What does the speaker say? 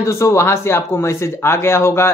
दोस्तों वहां से आपको मैसेज आ गया होगा।